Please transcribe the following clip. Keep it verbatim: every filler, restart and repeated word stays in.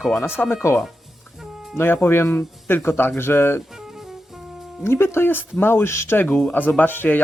Koła, na same koła. No ja powiem tylko tak, że niby to jest mały szczegół, a zobaczcie,